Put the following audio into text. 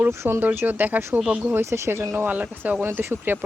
সৌন্দর্য দেখার সৌভাগ্য হয়েছে, সেজন্য আল্লাহর কাছে অগণিত শুকরিয়া।